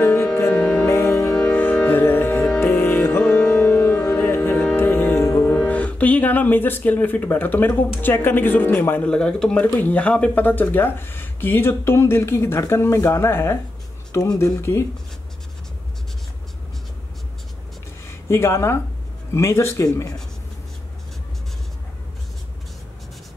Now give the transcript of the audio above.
धड़कन में रहते हो रहते हो। तो ये गाना मेजर स्केल में फिट बैठा, तो मेरे को चेक करने की जरूरत नहीं है माइनर लगा के। तो मेरे को यहाँ पे पता चल गया कि ये जो तुम दिल की धड़कन में गाना है, तुम दिल की, ये गाना मेजर स्केल में है।